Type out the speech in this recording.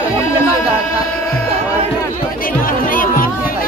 रहा था और।